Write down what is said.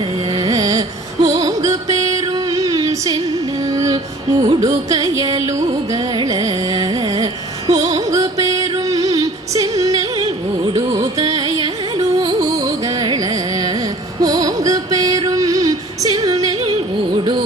ஓங்கு பெரும் சென்னல் உடுகயலுகள, ஓங்கு பெரும் சென்னல் உடுகயலுகள, ஓங்கு பெரும் சென்னல்.